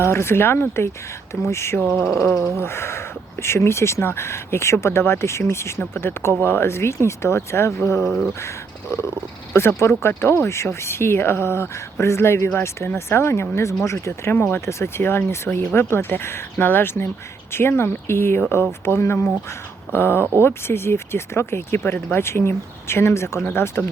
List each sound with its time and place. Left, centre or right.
0.0 s speech: left
8.0 s speech: centre
8.9 s speech: left
14.3 s speech: left